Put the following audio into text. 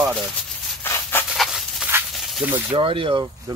The majority of the